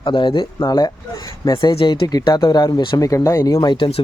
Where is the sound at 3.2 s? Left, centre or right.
Left.